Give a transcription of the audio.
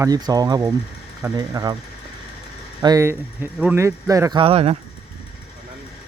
2022ครับผมคันนี้นะครับ ไอรุ่นนี้ได้ราคาเท่าไหร่นะ ตอนนั้น